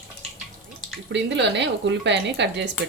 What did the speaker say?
ఇప్పుడు ఇందులోనే ఒక ఉల్లిపాయని కట్ చేసి.